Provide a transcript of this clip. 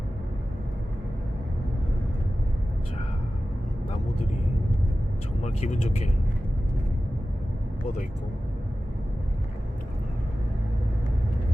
자, 나무들이 정말 기분 좋게 뻗어 있고.